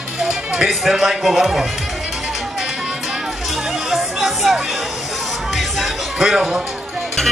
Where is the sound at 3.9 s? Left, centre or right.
Centre.